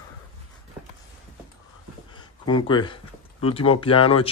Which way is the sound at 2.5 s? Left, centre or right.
Centre.